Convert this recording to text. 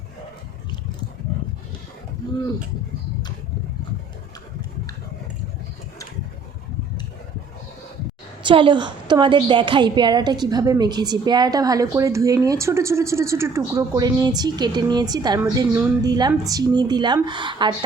চলো তোমাদের দেখাই পেয়ারাটা কিভাবে মেখেছি। পেয়ারাটা ভালো করে ধুয়ে নিয়ে ছোটো ছোটো ছোটো ছোটো টুকরো করে নিয়েছি, কেটে নিয়েছি। তার মধ্যে নুন দিলাম, চিনি দিলাম, আর।